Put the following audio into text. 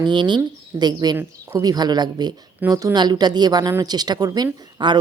বানিয়ে নিন, দেখবেন খুবই ভালো লাগবে। নতুন আলুটা দিয়ে বানানোর চেষ্টা করবেন, আরও।